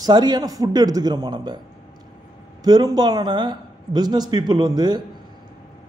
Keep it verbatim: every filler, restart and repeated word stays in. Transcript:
சரியான ஃபுட் எடுத்துக்கிறோமா நம்ம? பெரும்பாலான பிஸ்னஸ் பீப்புள் வந்து.